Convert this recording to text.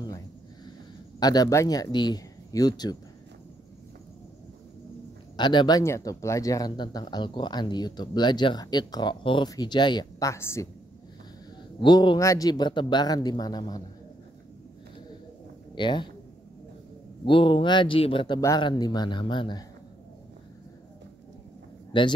Online. Ada banyak di YouTube. Ada banyak tuh pelajaran tentang Al-Quran di YouTube. Belajar Iqra, huruf hijaiyah, tahsin. Guru ngaji bertebaran di mana-mana. Ya. Guru ngaji bertebaran di mana-mana. Dan